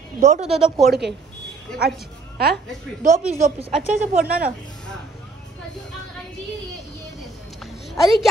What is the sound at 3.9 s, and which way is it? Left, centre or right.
Speech, right.